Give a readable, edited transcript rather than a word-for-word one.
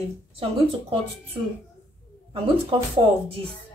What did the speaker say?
So I'm going to cut two. I'm going to cut four of this.